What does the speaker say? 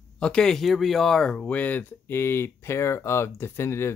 Okay, here we are with a pair of Definitive